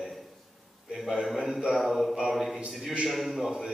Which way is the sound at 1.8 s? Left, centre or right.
Centre.